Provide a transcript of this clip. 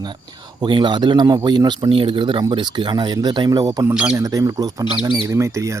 ஓகேங்களா? அதில் நம்ம போய் இன்வெஸ்ட் பண்ணி எடுக்கிறது ரொம்ப ரிஸ்க்கு. ஆனால் எந்த டைமில் ஓப்பன் பண்ணுறாங்க, எந்த டைமில் க்ளோஸ் பண்ணுறாங்கன்னு எதுவுமே தெரியாது.